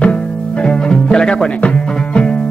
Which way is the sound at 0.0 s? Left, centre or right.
Centre.